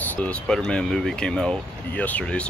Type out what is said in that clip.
The Spider-Man movie came out yesterday, so